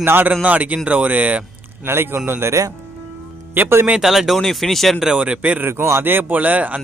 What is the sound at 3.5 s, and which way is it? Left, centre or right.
Speech, right.